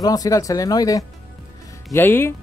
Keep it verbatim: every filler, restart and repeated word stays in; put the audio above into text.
Vamos a ir al solenoide. Y ahí